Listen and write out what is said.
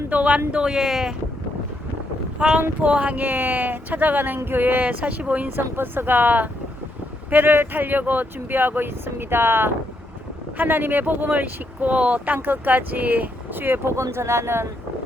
완도의 화흥포항에 찾아가는 교회 45인승 버스가 배를 타려고 준비하고 있습니다. 하나님의 복음을 싣고 땅끝까지 주의 복음 전하는